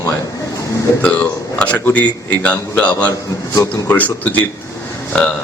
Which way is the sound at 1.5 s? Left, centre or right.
Centre.